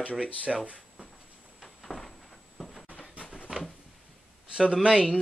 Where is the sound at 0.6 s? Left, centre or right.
Right.